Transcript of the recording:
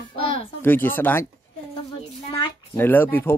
គឺជាស្ដេចនៅលើពិភព។